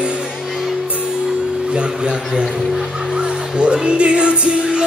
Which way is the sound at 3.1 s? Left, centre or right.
Right.